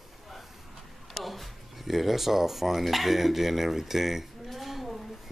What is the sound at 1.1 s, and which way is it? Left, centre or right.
Speech, centre.